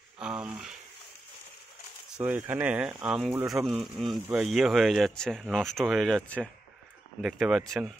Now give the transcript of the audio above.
আম। So এখানে আমগুলো সব ইয়ে হয়ে যাচ্ছে, নষ্ট হয়ে যাচ্ছে, দেখতে পাচ্ছেন।